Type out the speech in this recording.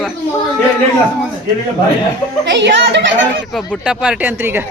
ಬುಟ್ಟ ಪಾರ್ಟಿ ಅಂತ್ರಿ ಈಗ.